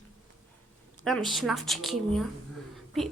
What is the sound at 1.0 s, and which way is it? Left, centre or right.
Music, centre.